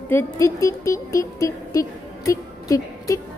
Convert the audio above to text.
Tik, tik, tik, tik, tik, tik, tik, tik, tik, tik.